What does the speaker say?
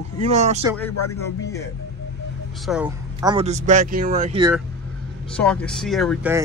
You know what I'm saying? Where everybody gonna be at. So I'm gonna just back in right here so I can see everything.